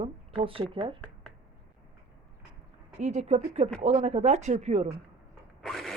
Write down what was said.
Toz şeker. İyice köpük köpük olana kadar çırpıyorum.